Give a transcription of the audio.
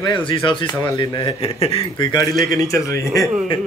उसी हिसाब से सामान लेना है, कोई गाड़ी लेके नहीं चल रही है।